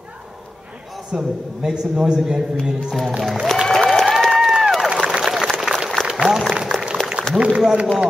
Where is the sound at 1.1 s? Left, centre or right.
Centre.